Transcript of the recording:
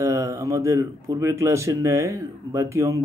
আমাদের পূর্বের ক্লাসের ন্যায় বাকি অঙ্ক।